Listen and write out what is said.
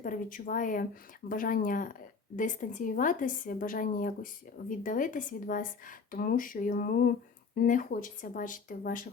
Тепер відчуває бажання дистанціюватися, бажання якось віддалитись від вас, тому що йому не хочеться бачити в ваших